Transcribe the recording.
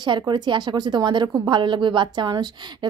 Share করেছি, আশা করছি তোমাদেরও খুব ভালো লাগবে। বাচ্চা মানুষ।